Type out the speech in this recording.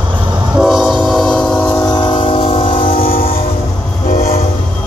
(no speech)